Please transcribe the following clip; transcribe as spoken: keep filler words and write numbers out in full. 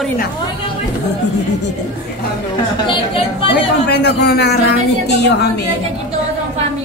Hoy comprendo cómo me agarraron mis tíos a mí.